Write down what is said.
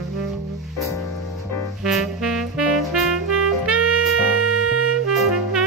(no speech)